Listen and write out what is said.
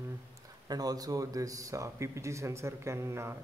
And also this PPG sensor can